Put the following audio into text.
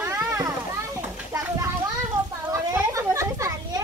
Para abajo, por eso estoy saliendo.